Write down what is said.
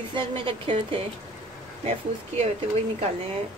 Freezer में रखे हुए थे, महफूज किए हुए थे, वही निकाले हैं।